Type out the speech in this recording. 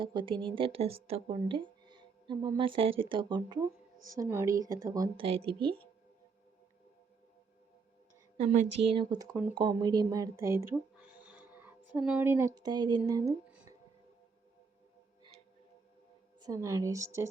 ತಗೋತೀನಿ ಅಂತ ಡ್ರೆಸ್ ತಗೊಂಡೆ. ನಮ್ಮಮ್ಮ ಸ್ಯಾರಿ ತಗೊಂಡ್ರು. ಸೊ ನೋಡಿ, ಈಗ ತಗೊತಾ ಇದ್ದೀವಿ. ನಮ್ಮ ಅಜ್ಜಿ ಏನೋ ಕುತ್ಕೊಂಡು ಕಾಮಿಡಿ ಮಾಡ್ತಾಯಿದ್ರು. ಸೊ ನೋಡಿ, ನಗ್ತಾಯಿದ್ದೀನಿ ನಾನು. ಸೊ ನೋಡಿ, ಇಷ್ಟೇ.